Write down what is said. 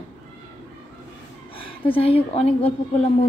তো যাই হোক, অনেক গল্প করলাম।